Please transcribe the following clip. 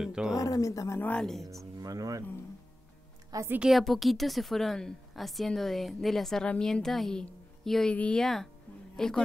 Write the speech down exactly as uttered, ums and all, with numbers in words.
Todas herramientas manuales. Manual. Mm. Así que de a poquito se fueron haciendo de, de las herramientas y, y hoy día es con